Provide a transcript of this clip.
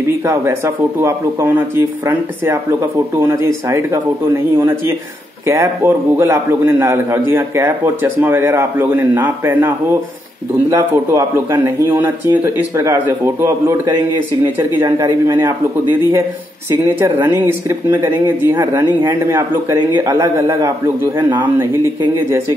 का वैसा फोटो आप लोग का होना चाहिए। फ्रंट से आप लोग का फोटो होना चाहिए, साइड का फोटो नहीं होना चाहिए। कैप और गूगल आप लोगों ने ना लिखा, जी हाँ, कैप और चश्मा वगैरह आप लोगों ने ना पहना हो, धुंधला फोटो आप लोग का नहीं होना चाहिए। तो इस प्रकार से फोटो अपलोड करेंगे। सिग्नेचर की जानकारी भी मैंने आप लोग को दे दी है। Signature running script में करेंगे, जी हाँ, रनिंग हैंड में आप लोग करेंगे। अलग अलग आप लोग जो है नाम नहीं लिखेंगे, जैसे।